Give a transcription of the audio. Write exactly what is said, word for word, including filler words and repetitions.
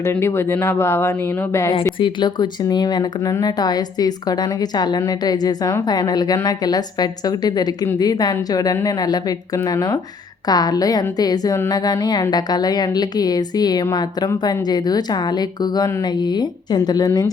చూడండి, వదిన, బావ, నేను బ్యాక్ సీట్ లో కూర్చుని వెనకనున్న టాయ్స్ తీసుకోవడానికి చాలానే ట్రై చేసాం. ఫైనల్ గా నాకు ఇలా స్పెట్స్ ఒకటి దొరికింది. దాన్ని చూడండి, నేను ఎలా పెట్టుకున్నాను. కార్లో ఎంత ఏసీ ఉన్నా కానీ ఎండాకాలం ఎండలకి ఏసీ ఏమాత్రం పనిచేయదు, చాలా ఎక్కువగా ఉన్నాయి. చింతలూరు నుంచి.